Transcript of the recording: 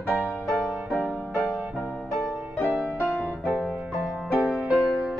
(no speech)